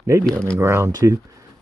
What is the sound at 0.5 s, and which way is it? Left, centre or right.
Speech, right.